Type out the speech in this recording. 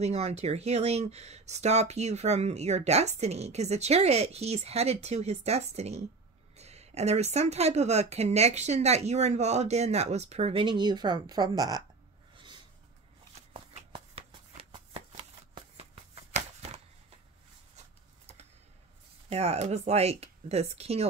On to your healing, stop you from your destiny. Because the Chariot, he's headed to his destiny. And there was some type of a connection that you were involved in that was preventing you from that. Yeah, it was like this King of